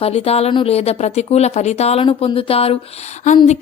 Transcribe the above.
ఫలితాలను లేదా ప్రతికూల ఫలితాలను పొందుతారు. అందుకే.